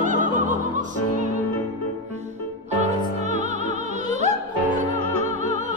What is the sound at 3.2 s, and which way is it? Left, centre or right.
Music, right.